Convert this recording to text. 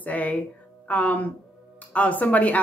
Say, somebody